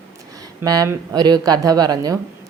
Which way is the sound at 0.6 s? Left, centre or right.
Centre.